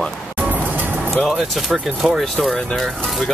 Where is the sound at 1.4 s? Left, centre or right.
Centre.